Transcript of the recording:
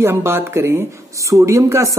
हम बात करें सोडियम का।